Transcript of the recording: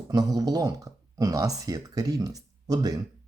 Головоломка. У нас є така рівність. 1.